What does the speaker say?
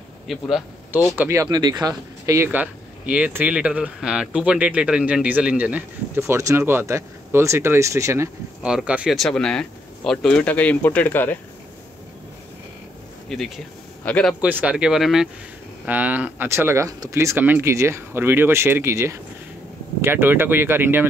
ये पूरा। तो कभी आपने देखा है ये कार? ये 3 litre 2.8 litre engine diesel engine है जो फॉर्चुनर को आता है। 12 सीटर रजिस्ट्रेशन है और काफ़ी अच्छा बनाया है। और टोयोटा का ये इम्पोर्टेड कार है। ये देखिए, अगर आपको इस कार के बारे में अच्छा लगा तो प्लीज़ कमेंट कीजिए और वीडियो को शेयर कीजिए। क्या टोयोटा को ये कार इंडिया में